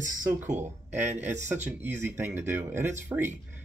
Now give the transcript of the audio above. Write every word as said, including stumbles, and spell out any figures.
It's so cool, and it's such an easy thing to do, and it's free.